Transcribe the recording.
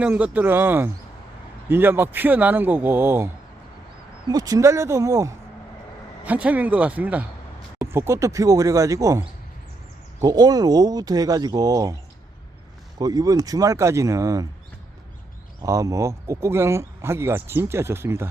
있는 것들은 이제 막 피어나는 거고, 뭐 진달래도 뭐 한참인 것 같습니다. 벚꽃도 피고 그래가지고 그 오늘 오후부터 해가지고 그 이번 주말까지는 뭐 꽃구경하기가 진짜 좋습니다.